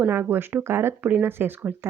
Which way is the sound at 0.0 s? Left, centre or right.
Right.